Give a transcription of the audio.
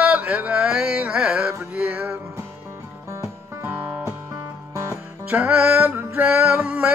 It ain't happened yet. Trying to drown a man.